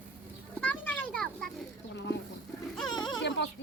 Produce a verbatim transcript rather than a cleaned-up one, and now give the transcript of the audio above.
আমি না দাও।